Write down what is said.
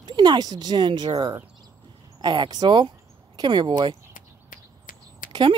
Be nice to Ginger. Axel, come here, boy. Come